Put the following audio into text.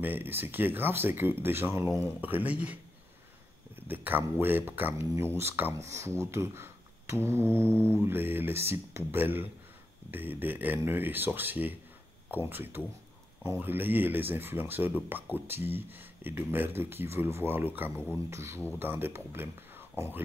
Mais ce qui est grave, c'est que des gens l'ont relayé. Des Camweb, Cam News, Cam Foot, tous les sites poubelles des haineux et sorciers contre Eto'o ont relayé. Les influenceurs de pacotille et de merde qui veulent voir le Cameroun toujours dans des problèmes ont